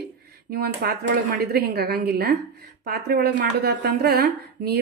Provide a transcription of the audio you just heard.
ನೀವು ಒಂದು ಪಾತ್ರೆ ಒಳಗೆ ಮಾಡಿದ್ರೆ ಹಿಂಗೆ ಆಗಂಗಿಲ್ಲ. ಪಾತ್ರೆ ಒಳಗೆ ಮಾಡೋದಾತಂದ್ರೆ ನೀರು.